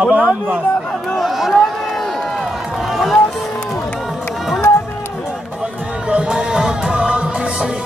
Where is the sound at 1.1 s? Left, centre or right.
Centre.